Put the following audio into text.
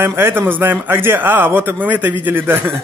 А это мы знаем. А где? А, вот мы это видели, да.